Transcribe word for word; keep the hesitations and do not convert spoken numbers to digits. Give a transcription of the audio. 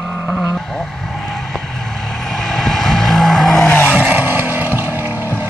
(no speech)